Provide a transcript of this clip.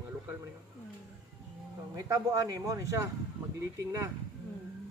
Mga lokal man ni. So, may tabo ani mo ni siya, mag-leaking na.